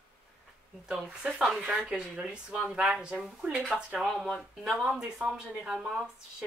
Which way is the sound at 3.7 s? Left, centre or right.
Centre.